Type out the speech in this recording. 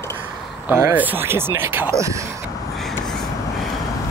I'm gonna fuck his neck up.